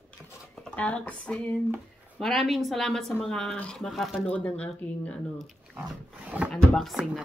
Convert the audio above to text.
Unboxing. Maraming salamat sa mga makapanood ng aking unboxing na.